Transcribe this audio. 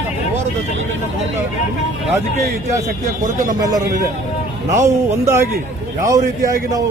ಹಲವಾರು ದಶಕಗಳಿಂದ ನೋಡ್ತಾ ಇದ್ದೀವಿ. ರಾಜಕೀಯ ಇಚ್ಛಾಶಕ್ತಿಯ ಕೊರತೆ ನಮ್ಮೆಲ್ಲರಲ್ಲಿದೆ. ನಾವು ಒಂದಾಗಿ ಯಾವ ರೀತಿಯಾಗಿ ನಾವು.